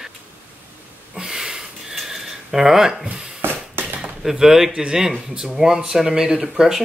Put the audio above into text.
Alright, the verdict is in. It's a 1 centimeter depression.